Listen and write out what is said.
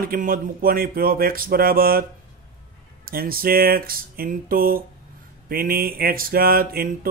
કિંમત મૂકવાની. પી of x બરાબર NC x into પીની x ઘાત ઇન્ટુ.